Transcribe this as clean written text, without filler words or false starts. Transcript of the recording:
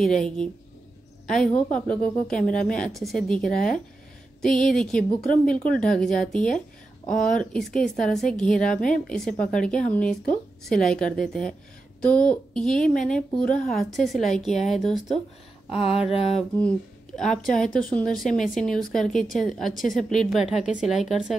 रहेगी। I hope आप लोगों को कैमरा में अच्छे से दिख रहा है। तो ये देखिए बुकरम बिल्कुल ढक जाती है और इसके इस तरह से घेरा में इसे पकड़ के हमने इसको सिलाई कर देते हैं। तो ये मैंने पूरा हाथ से सिलाई किया है दोस्तों, और आप चाहे तो सुंदर से मशीन यूज़ करके अच्छे से प्लेट बैठा के सिलाई कर सकते।